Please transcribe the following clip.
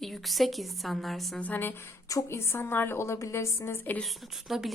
Yüksek insanlarsınız. Hani çok insanlarla olabilirsiniz, el üstünde tutulabilirsiniz.